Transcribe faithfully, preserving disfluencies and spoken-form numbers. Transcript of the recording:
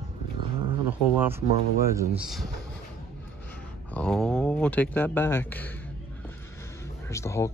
Not a whole lot for Marvel Legends. Oh, take that back. There's the Hulk.